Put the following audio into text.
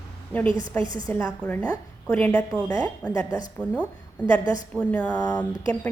ನೋಡಿ, ಈಗ ಸ್ಪೈಸಸ್ ಎಲ್ಲ ಹಾಕ್ಕೊಳ್ಳೋಣ. ಕೊರಿಯಂಡರ್ ಪೌಡರ್ ಒಂದು ಅರ್ಧ ಸ್ಪೂನು, ಒಂದು ಅರ್ಧ ಸ್ಪೂನ್ ಕೆಂಪು.